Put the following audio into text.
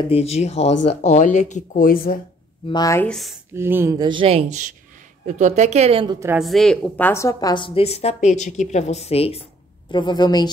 De rosa, olha que coisa mais linda, gente. Eu tô até querendo trazer o passo a passo desse tapete aqui pra vocês. Provavelmente.